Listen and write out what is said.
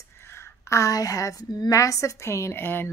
I have massive pain in